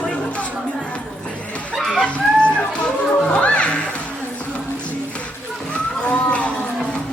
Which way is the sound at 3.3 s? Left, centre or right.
Left.